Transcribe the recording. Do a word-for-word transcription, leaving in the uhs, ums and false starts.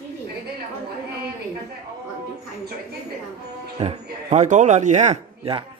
Tại vì đây là mùa hè mình cảm thấy ô trời tiết đẹp hơn. À. Thôi cố lên gì ha. Dạ.